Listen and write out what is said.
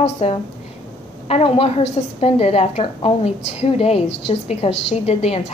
Also, I don't want her suspended after only 2 days just because she did the entire